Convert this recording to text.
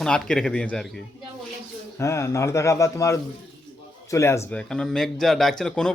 আটকে রেখে দিয়েছে আর কি। হ্যাঁ, নাহলে দেখো আবার তোমার চলে আসবে, কারণ মেঘ যা ডাকছে না কোনো।